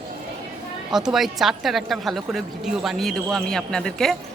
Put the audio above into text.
অথবা এই চার্টটার একটা ভালো করে ভিডিও বানিয়ে দেবো আমি আপনাদেরকে।